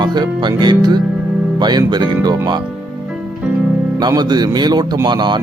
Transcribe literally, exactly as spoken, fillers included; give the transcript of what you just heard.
பங்கேற்று பயன்பெறுகின்றோமா? நமது மேலோட்டமான.